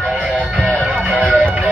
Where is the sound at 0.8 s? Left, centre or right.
Right.